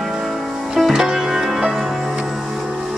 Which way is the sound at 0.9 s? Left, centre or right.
Centre.